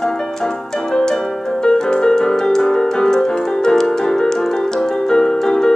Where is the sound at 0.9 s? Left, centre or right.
Centre.